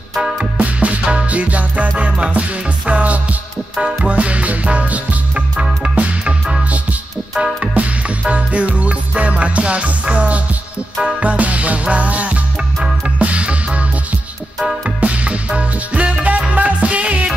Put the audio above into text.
The doctor them a sick so. Wah, yeah, yeah, yeah. The roots them a trash so. Wah, wah, wah, wah. Look at mosquito.